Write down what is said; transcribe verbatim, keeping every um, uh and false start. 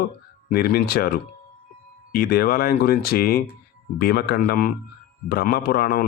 నిర్మించారు. ఈ దేవాలయం గురించి భీమఖండం, బ్రహ్మపురాణం.